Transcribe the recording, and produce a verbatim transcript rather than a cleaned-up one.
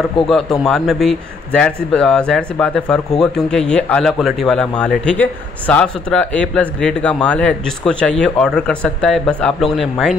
फ़र्क होगा तो माल में भी ज़ाहिर सी ज़ाहिर सी बात है फ़र्क होगा, क्योंकि ये आला क्वालिटी वाला माल है, ठीक है। साफ़ सुथरा ए प्लस ग्रेड का माल है, जिसको चाहिए ऑर्डर कर सकता है। बस आप लोगों ने माइंड।